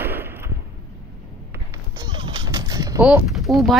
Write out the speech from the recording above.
ओ भाई।